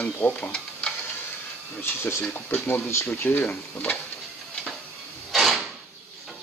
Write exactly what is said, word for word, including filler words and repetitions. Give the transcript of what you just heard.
De propre. Ici, ça s'est complètement disloqué. Enfin, bref.